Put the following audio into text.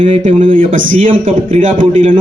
ఏదైతే ఉన్నదో ఈ యొక్క సీఎం కప్ క్రీడా పోటీలను.